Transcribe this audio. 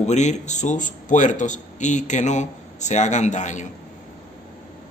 Cubrir sus puertos y que no se hagan daño.